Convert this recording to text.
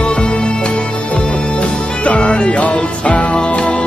Dirty old town.